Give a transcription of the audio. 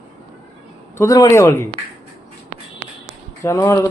তোদের বাড়ি আবার কি? জানোয়ার।